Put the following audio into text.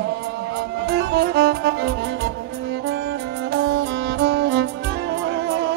(no speech)